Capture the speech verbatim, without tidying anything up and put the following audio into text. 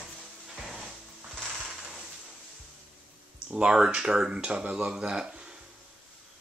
Large garden tub, I love that.